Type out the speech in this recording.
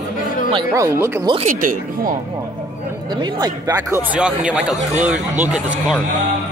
Like, bro, look at this. Hold on, hold on. Let me like back up so y'all can get like a good look at this car.